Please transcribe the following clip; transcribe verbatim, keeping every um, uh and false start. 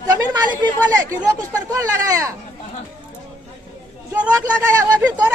जमीन मालिक भी बोले कि रोक उस पर कौन लगाया, जो रोक लगाया वो भी तोड़ा।